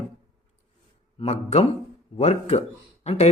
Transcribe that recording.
మగ్గం వర్క్ అంటే.